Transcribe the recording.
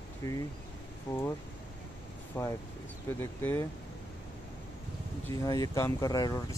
3 4 5। इस पर देखते हैं। जी हाँ, ये काम कर रहा है। रोटर।